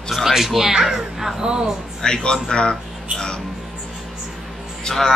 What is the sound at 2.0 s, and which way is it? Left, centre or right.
Speech, left.